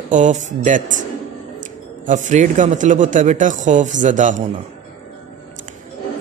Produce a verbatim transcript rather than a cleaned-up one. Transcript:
Of death. Afraid का मतलब होता है बेटा खौफ ज़दा होना।